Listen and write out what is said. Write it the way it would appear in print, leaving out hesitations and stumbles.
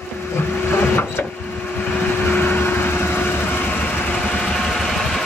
(no speech)